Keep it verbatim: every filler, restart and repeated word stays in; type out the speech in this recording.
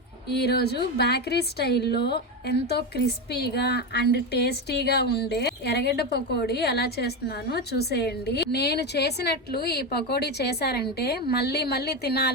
ఈరోజు బేకరీ స్టైల్లో ఎంతో క్రిస్పీగా అండ్ టేస్టీగా ఉండే ఎర్రగడ్డ పకోడీ ఎలా చేస్తున్నానో చూసేయండి. నేను చేసినట్లు ఈ పకోడీ చేశారంటే మళ్ళీ మళ్ళీ తినాలి.